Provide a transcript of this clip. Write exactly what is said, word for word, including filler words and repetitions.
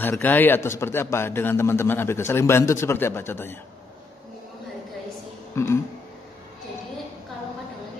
Menghargai atau seperti apa dengan teman-teman A B K? Saling bantu seperti apa contohnya? Menghargai sih. Mm-mm. Jadi kalau kadang